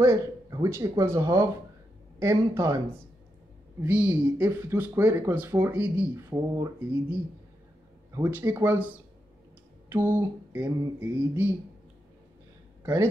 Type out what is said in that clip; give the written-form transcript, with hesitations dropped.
Which equals half m times VF2 square equals 4AD, 4AD, which equals 2MAD. Kinetic.